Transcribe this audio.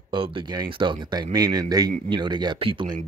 of the gang stalking thing, meaning they, you know, they got people in